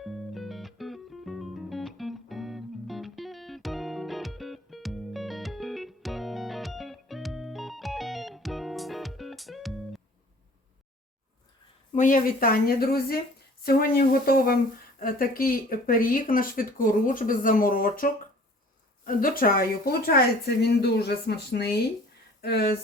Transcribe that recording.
Моє вітання, друзі! Сьогодні готовим такий пиріг на швидкоруч, без заморочок до чаю. Получається він дуже смачний.